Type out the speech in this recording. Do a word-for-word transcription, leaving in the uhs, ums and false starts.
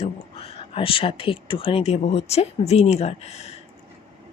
দেবো, আর সাথে একটুখানি দেবো হচ্ছে ভিনিগার।